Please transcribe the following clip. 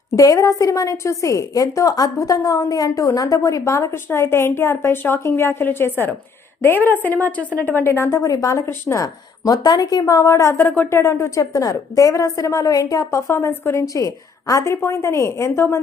దేవరా సినిమాని చూసి ఎంతో అద్భుతంగా ఉంది అంటూ నందమూరి బాలకృష్ణ అయితే ఎన్టీఆర్ పై షాకింగ్ వ్యాఖ్యలు చేశారు. దేవరా సినిమా చూసినటువంటి నందమూరి బాలకృష్ణ మొత్తానికి మావాడు అదరగొట్టాడు అంటూ చెప్తున్నారు. దేవరా సినిమాలో ఎన్టీఆర్ పర్ఫార్మెన్స్ గురించి అదిరిపోయిందని ఎంతో మంది.